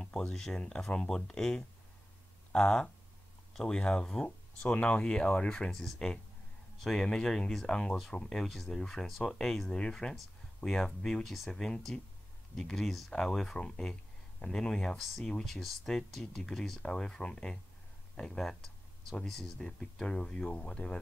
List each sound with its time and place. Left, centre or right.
0.0 s speech: centre
5.7 s a man's voice: centre
19.8 s speech: centre